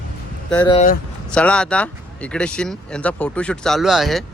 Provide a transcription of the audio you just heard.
तर चला आता इकडे शिन यांचा फोटोशूट चालू आहे.